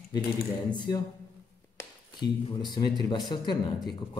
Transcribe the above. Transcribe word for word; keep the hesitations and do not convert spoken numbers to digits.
Ve li evidenzio. Chi volesse mettere i bassi alternati, ecco qua.